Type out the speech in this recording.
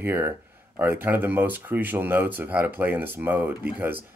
Here are kind of the most crucial notes of how to play in this mode, because